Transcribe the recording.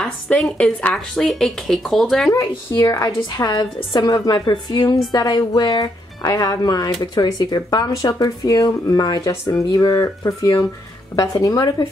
Last thing is actually a cake holder. Right here, I just have some of my perfumes that I wear. I have my Victoria's Secret Bombshell perfume, my Justin Bieber perfume, Bethany Mota perfume.